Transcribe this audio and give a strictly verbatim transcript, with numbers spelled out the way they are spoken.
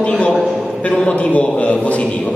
Motivo, per un motivo eh, positivo.